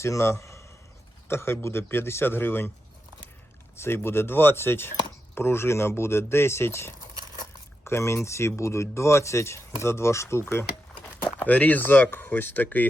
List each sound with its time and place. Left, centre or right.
0.0 s a man's voice: left
3.8 s speech: left
11.3 s speech: left